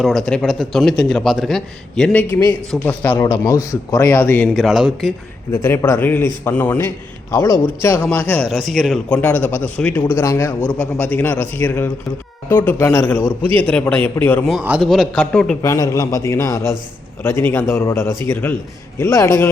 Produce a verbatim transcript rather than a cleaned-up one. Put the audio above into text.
அவரோட திரைப்படத்தை தொண்ணூத்தஞ்சில் பார்த்துருக்கேன். என்றைக்குமே சூப்பர் ஸ்டாரோட மவுசு குறையாது என்கிற அளவுக்கு இந்த திரைப்படம் ரீலீஸ் பண்ண உடனே அவ்வளோ உற்சாகமாக ரசிகர்கள் கொண்டாடுறதை பார்த்து ஸ்வீட்டு கொடுக்குறாங்க. ஒரு பக்கம் பார்த்தீங்கன்னா ரசிகர்கள் கட்டவுட்டு பேனர்கள், ஒரு புதிய திரைப்படம் எப்படி வருமோ அதுபோல் கட்டவுட்டு பேனர்கள்லாம் பார்த்தீங்கன்னா ரஸ் ரஜினிகாந்த் அவர்களோட ரசிகர்கள் எல்லா இடங்களும்.